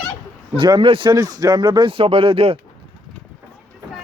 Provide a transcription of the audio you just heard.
Cemre seni, Cemre ben sobeledi.